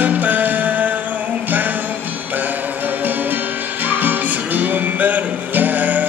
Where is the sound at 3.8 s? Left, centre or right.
Right.